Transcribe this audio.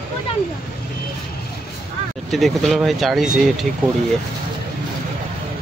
ସେଠି ଦେଖୁଥିଲ ଭାଇ 40, ଏଠି 20।